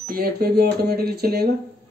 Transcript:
T8 पे भी automatically चलेगा।